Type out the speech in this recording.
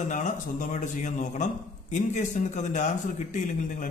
തന്നെയാണ്, സ്വന്തമായിട്ട് ചെയ്യാൻ നോക്കണം. ഇൻ കേസ് നിങ്ങൾക്ക് അതിന്റെ ആൻസർ കിട്ടിയില്ലെങ്കിൽ നിങ്ങൾ